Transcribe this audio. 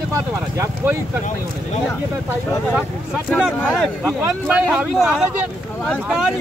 बात हमारा जब कोई कष्ट नहीं होने देगा। सब भगवान भाई अभी कागज। अधिकारी।